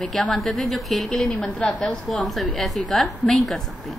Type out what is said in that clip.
वे क्या मानते थे, जो खेल के लिए निमंत्रण आता है उसको हम सभी अस्वीकार नहीं कर सकते।